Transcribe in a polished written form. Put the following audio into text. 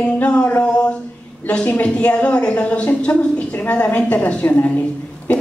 Tecnólogos, los investigadores, los docentes, somos extremadamente racionales.